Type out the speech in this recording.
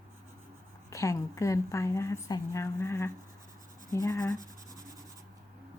แข็งเกินไปนะคะ แสงเงานะคะ นี่นะคะ